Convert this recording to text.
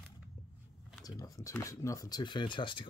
So nothing too fantastic.